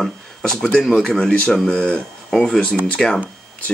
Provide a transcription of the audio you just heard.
Og så på den måde kan man ligesom overføre sin skærm.